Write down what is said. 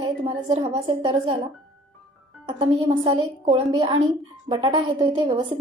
आहे, तुम्हाला जर हवा असेल तरच घाला. आता मी हे मसाले, कोळंबी आणि बटाटा आहे तो इथे व्यवस्थित.